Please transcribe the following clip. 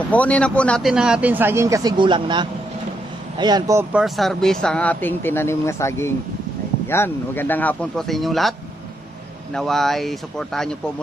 Kunin na po natin ang ating saging kasi gulang na. Ayan po, first harvest ang ating tinanim na saging. Ayan, magandang hapon po sa inyong lahat. Naway suportahan niyo po.